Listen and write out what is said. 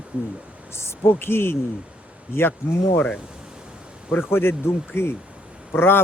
Спокійні, як море. Приходять думки.